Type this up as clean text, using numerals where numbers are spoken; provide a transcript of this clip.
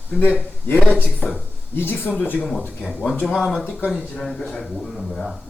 근데 얘 직선, 이 직선도 지금 어떻게 해? 원점 하나만 띠까니 지나니까 잘 모르는 거야.